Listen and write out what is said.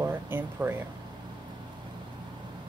In prayer.